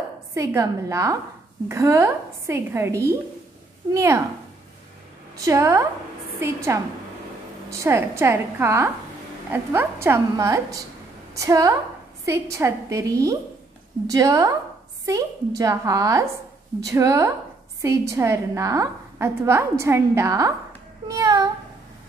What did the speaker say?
से गमला, घ से घड़ी, ञ। च से चरखा अथवा चम्मच, छ से छतरी, ज से जहाज, झ से झरना अथवा झंडा, ञ।